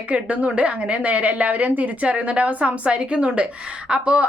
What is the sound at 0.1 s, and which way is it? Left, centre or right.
A woman's voice, right.